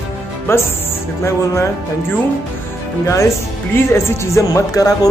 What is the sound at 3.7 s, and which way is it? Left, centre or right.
Speech, left.